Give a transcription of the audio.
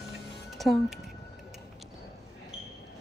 Tamam.